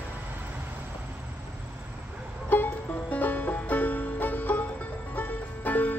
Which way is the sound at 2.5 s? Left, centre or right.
Left.